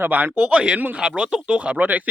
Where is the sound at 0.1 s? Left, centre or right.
Right.